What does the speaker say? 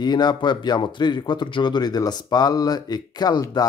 Poi abbiamo 3-4 giocatori della SPAL e Caldara.